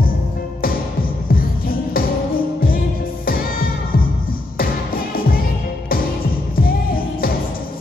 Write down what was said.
I can't hold it inside. I can't wait each day just to.